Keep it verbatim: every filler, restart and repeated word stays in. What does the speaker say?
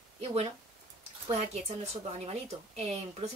Y bueno, pues aquí están nuestros dos animalitos. En próximo